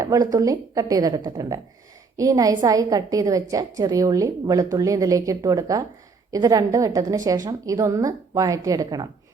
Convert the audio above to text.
വെളുത്തുള്ളി കട്ട് ചെയ്തെടുത്തിട്ടുണ്ട്. ഈ നൈസായി കട്ട് ചെയ്ത് വെച്ച ചെറിയ ഉള്ളി വെളുത്തുള്ളി ഇതിലേക്ക് ഇട്ട് കൊടുക്കുക. ഇത് രണ്ടും ഇട്ടതിന് ശേഷം ഇതൊന്ന് വഴറ്റിയെടുക്കണം.